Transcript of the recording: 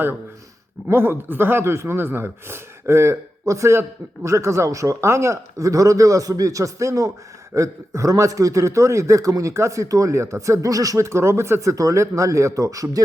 Можу, здогадуюсь, але не знаю. Оце я вже казав, що Аня відгородила собі частину громадської території, де комунікації туалета. Це дуже швидко робиться, це туалет на літо, щоб